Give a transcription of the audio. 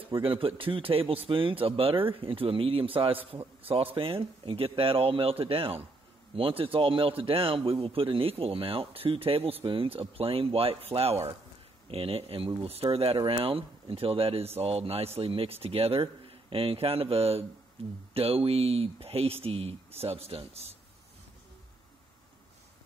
We're going to put 2 tablespoons of butter into a medium-sized saucepan and get that all melted down. Once it's all melted down, we will put an equal amount, 2 tablespoons of plain white flour in it, and we will stir that around until that is all nicely mixed together and kind of a doughy, pasty substance.